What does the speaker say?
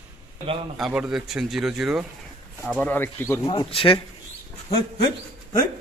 আবার দেখছেন 0-0, আবার আরেকটি গরু উঠছে।